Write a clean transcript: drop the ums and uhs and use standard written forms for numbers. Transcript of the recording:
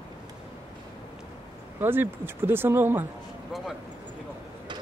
Vas-y, tu peux descendre normal. Normal.